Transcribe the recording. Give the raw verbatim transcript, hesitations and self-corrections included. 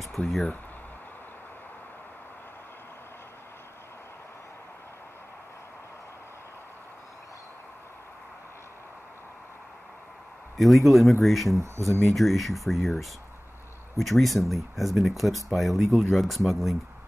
Per year. Illegal immigration was a major issue for years, which recently has been eclipsed by illegal drug smuggling.